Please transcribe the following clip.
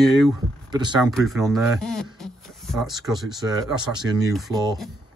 New bit of soundproofing on there. That's because it's that's actually a new floor.